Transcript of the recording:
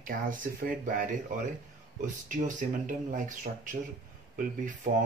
Calcified barrier or a osteocementum like structure will be formed.